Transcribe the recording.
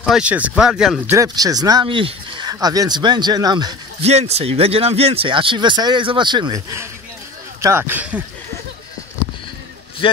Ojciec Gwardian drepcze z nami, a więc będzie nam więcej, będzie nam więcej. A czy weselej zobaczymy. Tak.